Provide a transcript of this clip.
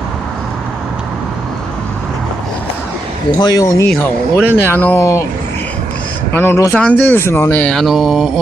おはよう、ニーハオ。俺ね、ロサンゼルスのね、